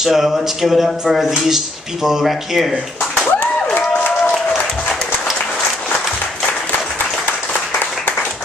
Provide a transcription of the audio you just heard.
So let's give it up for these people right here.